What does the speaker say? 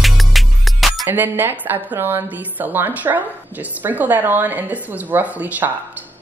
And then next I put on the cilantro. Just sprinkle that on, and this was roughly chopped.